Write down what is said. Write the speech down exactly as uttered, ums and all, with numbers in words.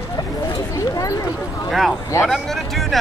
Now, what I'm gonna do now.